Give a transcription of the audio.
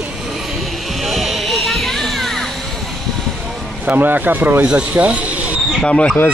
Tamhle nějaká prolejzačka, tamhle.